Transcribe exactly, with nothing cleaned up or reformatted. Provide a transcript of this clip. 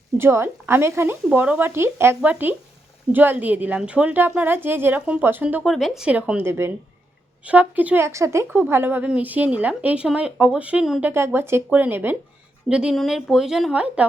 জল। আমি এখানে বড় বাটির এক বাটি জল দিয়ে দিলাম। ঝোলটা আপনারা যে যেরকম পছন্দ করবেন সেরকম দেবেন। সব কিছু একসাথে খুব ভালোভাবে মিশিয়ে নিলাম। এই সময় অবশ্যই নুনটাকে একবার চেক করে নেবেন, যদি নুনের প্রয়োজন হয়।